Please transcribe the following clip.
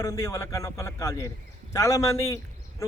ఉంది, ఎవరికన్నా ఒకళ్ళకి కాల్ చేయండి. చాలామంది నువ్వు.